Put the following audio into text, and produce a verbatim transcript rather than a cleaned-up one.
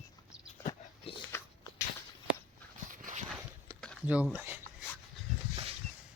જો ભાઈ.